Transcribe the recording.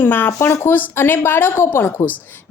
મા પણ ખુશ અને બાળકો પણ ખુશ.